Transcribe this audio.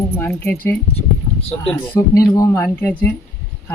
मानक्याचे, Swapnil Bhau मानक्याचे.